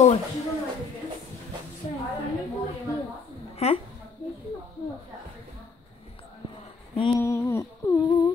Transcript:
Huh?